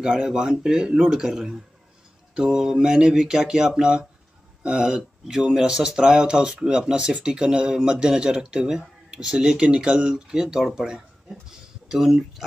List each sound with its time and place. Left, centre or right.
0.0 s speech: centre
11.9 s speech: centre